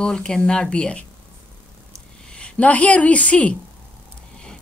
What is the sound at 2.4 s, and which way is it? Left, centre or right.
Speech, left.